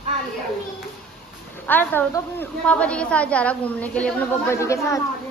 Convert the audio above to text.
अरे सर तो अपने पापा जी के साथ जा रहा घूमने के लिए, अपने पापा जी के साथ।